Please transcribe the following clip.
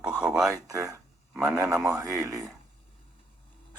Поховайте мене на могилі.